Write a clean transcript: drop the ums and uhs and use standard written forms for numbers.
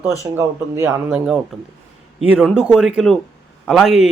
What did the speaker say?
సంతోషంగా ఉంటుంది, ఆనందంగా ఉంటుంది. ఈ రెండు కోరికలు అలాగే.